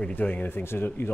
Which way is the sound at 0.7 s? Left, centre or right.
Left.